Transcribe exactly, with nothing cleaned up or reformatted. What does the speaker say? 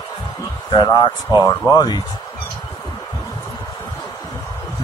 Relax our bodies.